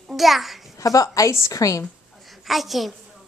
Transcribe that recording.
Yeah. How about ice cream? Ice cream.